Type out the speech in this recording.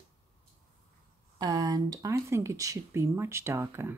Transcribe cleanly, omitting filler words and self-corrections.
And I think it should be much darker.